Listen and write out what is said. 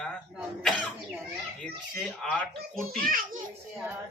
बांधण्यात येणाऱ्या 108 कोटी. 108.